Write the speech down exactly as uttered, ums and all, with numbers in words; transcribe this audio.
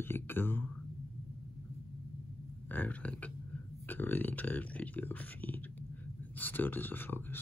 There you go. I have to like cover the entire video feed. It still doesn't focus.